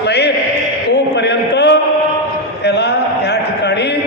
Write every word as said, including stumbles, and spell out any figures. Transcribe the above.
नाही तोपर्यंत त्याला त्या ठिकाणी.